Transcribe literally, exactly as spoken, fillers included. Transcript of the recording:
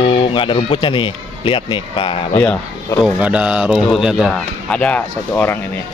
Nggak ada rumputnya nih. Lihat nih, Pak. Iya, tuh nggak ada rumputnya tuh. Ya. Ada satu orang ini.